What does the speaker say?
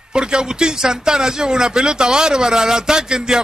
Porque Agustín Santana lleva una pelota bárbara al ataque en diagonal.